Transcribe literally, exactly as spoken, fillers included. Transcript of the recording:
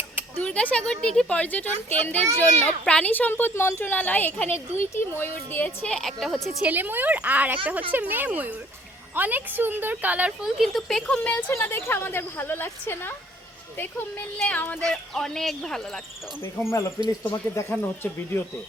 দুর্গাসাগর দিঘি পর্যটন কেন্দ্রের জন্য প্রাণী সম্পদ মন্ত্রণালয় এখানে দুইটি ময়ূর দিয়েছে, একটা হচ্ছে ছেলে ময়ূর আর একটা হচ্ছে মেয়ে ময়ূর। অনেক সুন্দর কালারফুল, কিন্তু পেখম মেলছে না দেখে আমাদের ভালো লাগছে না। পেখম মেললে আমাদের অনেক ভালো লাগতো। পেখম মেলো প্লিজ, তোমাকে দেখানো হচ্ছে ভিডিওতে।